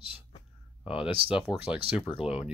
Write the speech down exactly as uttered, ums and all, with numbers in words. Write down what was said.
Uh, that stuff works like super glue, and